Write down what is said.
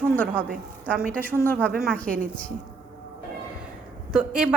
সুন্দর হবে। তো আমি এটা সুন্দরভাবে মাখিয়ে নিচ্ছি। তো এবার।